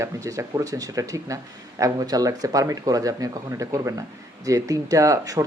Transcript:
আপনি যেটা করেছেন সেটা ঠিক না, এবং হচ্ছে আল্লাহর কাছে পারমিট করা যে আপনি আর কখনো এটা করবেন না। যে তিনটা শর্ত।